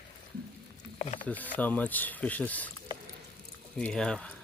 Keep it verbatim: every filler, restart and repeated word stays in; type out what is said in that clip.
This is how much fishes we have.